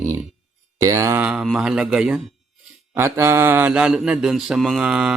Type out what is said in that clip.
Kaya mahalaga yan. At lalo na doon sa mga